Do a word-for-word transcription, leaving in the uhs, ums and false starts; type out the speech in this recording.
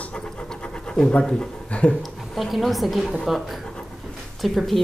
Or rugby. They can also get the book to prepare.